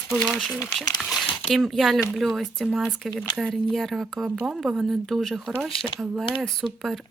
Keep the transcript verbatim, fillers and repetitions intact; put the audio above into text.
Зволожуюче. І я люблю ось ці маски від Garnier Aquabomba, вони дуже хороші, але супер.